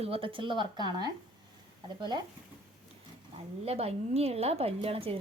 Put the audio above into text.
Silver ടച്ചുള്ള വർക്കാണ്. അതേപോലെ നല്ല ഭംഗിയുള്ള പല്ലാണ് ചെയ്തിരിക്കുന്നത്.